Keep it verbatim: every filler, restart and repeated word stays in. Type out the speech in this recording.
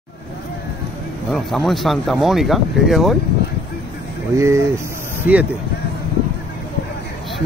Bueno, estamos en Santa Mónica. ¿Qué día es hoy? Hoy es siete.